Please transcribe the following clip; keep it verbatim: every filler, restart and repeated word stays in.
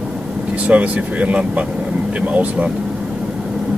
Die Service hier für ihr Land machen im, im Ausland.